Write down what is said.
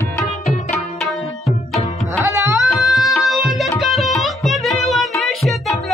هلا ولکه روغ په لیونی شي.